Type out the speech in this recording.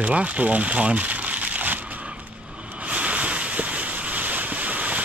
They last a long time.